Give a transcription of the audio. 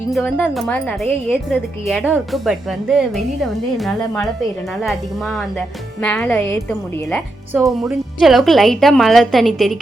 இங்கே வந்து அந்த மாதிரி நிறைய ஏற்றுறதுக்கு இடம் இருக்குது. பட் வந்து வெளியில் வந்து என்னால் மழை பெய்யறனால அதிகமாக அந்த மேலே ஏற்ற முடியலை. ஸோ முடிஞ்ச அளவுக்கு லைட்டாக மழை தண்ணி தெறிக்க.